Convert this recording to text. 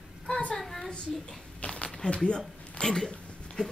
母さんの足。早くよ、早くよ。早く。